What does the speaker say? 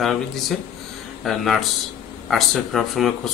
Service দিছে, nurse আসছে সবসময় খোঁজ।